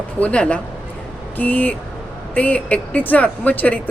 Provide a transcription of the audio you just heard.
Phone आला की ते एकटीचं आत्मचरित्र.